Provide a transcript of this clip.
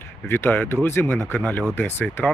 Вітаю, друзі! Ми на каналі Одеса і.